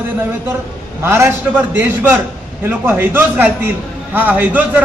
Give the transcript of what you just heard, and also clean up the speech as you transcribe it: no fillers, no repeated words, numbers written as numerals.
नव्हे तर महाराष्ट्रभर, देशभर हे लोक हैदोस घालतील. हा हैदोस जर